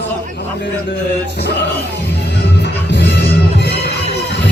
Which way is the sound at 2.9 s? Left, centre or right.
Left.